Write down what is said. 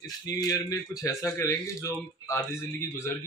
इस new year में कुछ ऐसा करेंगे जो आधी ज़िंदगी गुजर।